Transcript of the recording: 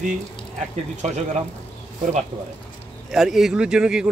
1 KG 600 গ্রাম করে বাড়তে পারে। আর এইগুলোর জন্য কি?